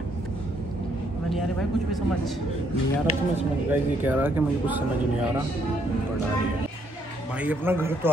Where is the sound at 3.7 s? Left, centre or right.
Centre.